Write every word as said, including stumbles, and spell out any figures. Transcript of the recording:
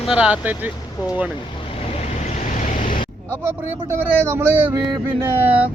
റാത്തായിട്ട് പോവാണ്. അപ്പൊ പ്രിയപ്പെട്ടവരെ, നമ്മള് വീ- പിന്നെ.